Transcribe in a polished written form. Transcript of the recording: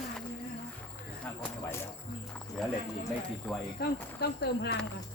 ข้างก็ไม่ไหวแล้ว เหลือเหล็กอีกไม่กี่ตัวเอง ต้องเติมพลังก่อน